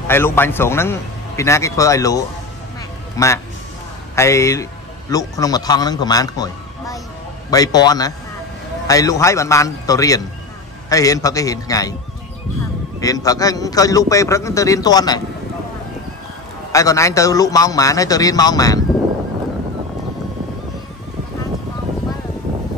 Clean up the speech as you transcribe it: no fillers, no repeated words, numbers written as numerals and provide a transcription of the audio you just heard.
ហើយលក់បាញ់ស្រងហ្នឹងពីណាគេធ្វើឲ្យលក់ម៉ាក់ហើយលក់ក្នុងមួយថង់ហ្នឹងប្រហែលក្មួយ3000ណាហើយលក់ហើយបានទៅរៀនហើយរៀនព្រឹកឯរៀនថ្ងៃរៀនព្រឹកហើយឃើញលក់ពេលព្រឹកទៅរៀនទាន់ដែរហើយកូនឯងទៅលក់ម៉ោងប៉ុន្មានហើយទៅរៀនម៉ោងប៉ុន្មាន?